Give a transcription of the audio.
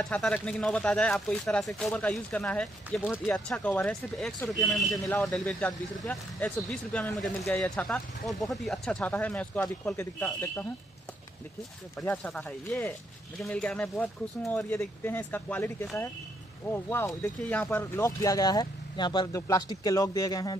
छाता रखने की नौबत आ जाए, आपको इस तरह से कवर का यूज़ करना है। ये बहुत ही अच्छा कवर है, सिर्फ 100 रुपये में मुझे मिला और डिलीवरी चार्ज 20 रुपया, 120 रुपया में मुझे मिल गया ये छाता और बहुत ही अच्छा छाता है। मैं उसको अभी खोल के देखता हूँ। देखिए ये बढ़िया छाता है, ये मुझे मिल गया, मैं बहुत खुश हूँ। और ये देखते हैं इसका क्वालिटी कैसा है। ओ वाह, देखिए यहाँ पर लॉक दिया गया है, यहाँ पर जो प्लास्टिक के लॉक दिए गए हैं।